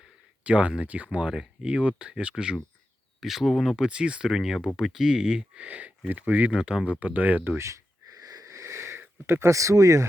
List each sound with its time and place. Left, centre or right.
0.4 s speech: right
3.2 s speech: centre
3.8 s speech: centre
4.3 s speech: centre; by 6.6 s right
6.6 s speech: centre
7.0 s speech: right
8.4 s wheeze: right
9.0 s a sound: right
9.5 s speech: right